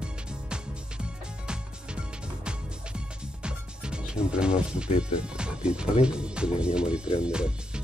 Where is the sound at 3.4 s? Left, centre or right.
Right.